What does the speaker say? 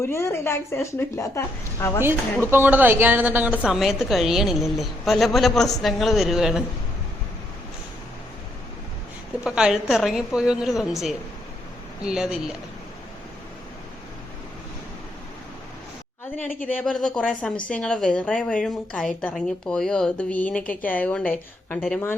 ഒരു റിലാക്സേഷനും ഇല്ലാത്ത അവസ്ഥ. ഈ ഉടുപ്പം കൊണ്ട് തയ്ക്കാനിരുന്നിട്ട് അങ്ങോട്ട് സമയത്ത് കഴിയണില്ലല്ലേ, പല പല പ്രശ്നങ്ങൾ വരുവാണ്. ഇതിപ്പോൾ കഴുത്തിറങ്ങിപ്പോയോ എന്നൊരു സംശയം ഇല്ലാതില്ല. അതിനിടയ്ക്ക് ഇതേപോലത്തെ കുറേ സംശയങ്ങൾ വേറെ വഴും, കഴുത്തിറങ്ങിപ്പോയോ, ഇത് വീനക്കൊക്കെ ആയതുകൊണ്ടേ കണ്ടരുമാനം.